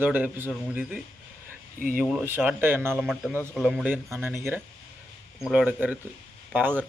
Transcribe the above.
இதோட எபிசோட் முடியுது. இவ்வளோ ஷார்ட்டாக என்னால் மட்டும்தான் சொல்ல முடியும்னு நான் நினைக்கிறேன். உங்களோட கருத்து பார்க்குற.